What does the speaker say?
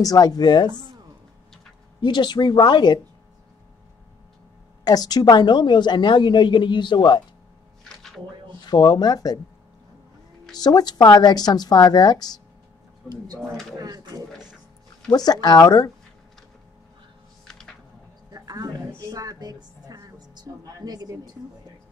Like this, you just rewrite it as two binomials, and now you know you're going to use the what? FOIL method. So what's 5x times 5x? What's the outer? The outer is 5x times 2, negative 2.